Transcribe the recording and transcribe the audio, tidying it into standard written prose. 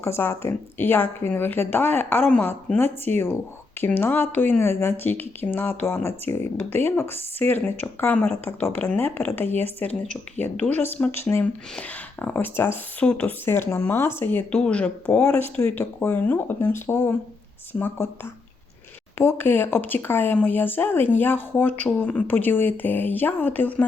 Показати, як він виглядає. Аромат на цілу кімнату, і не на тільки кімнату, а на цілий будинок. Сирничок, камера так добре не передає, сирничок є дуже смачним. Ось ця суто сирна маса є дуже пористою такою, ну, одним словом, смакота. Поки обтікає моя зелень, я хочу поділити ягоди. В